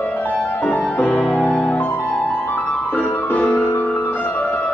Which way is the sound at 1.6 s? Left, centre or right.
Left.